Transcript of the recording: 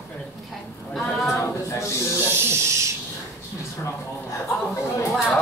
Okay. Just turn off all the lights. Wow.